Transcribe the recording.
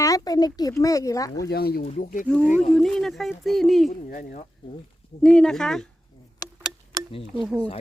ายไปในกลีบเมฆอีกแล้ว โอ้ยังอยู่ดุกดิก อยู่นี่นะคะ FC นี่ นี่นะคะ นี่ โอ้โห